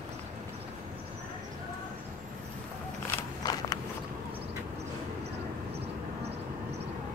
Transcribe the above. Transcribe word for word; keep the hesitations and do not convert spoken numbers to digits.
(no speech)